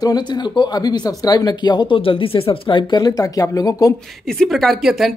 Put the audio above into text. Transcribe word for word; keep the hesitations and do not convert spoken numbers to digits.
ने चैनल को अभी भी सब्सक्राइब न किया हो तो जल्दी से सब्सक्राइब कर ले ताकि आप लोगों को इसी प्रकार की ऑथेंटिक।